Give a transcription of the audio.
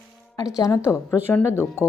আর জানো তো, প্রচণ্ড দুঃখ।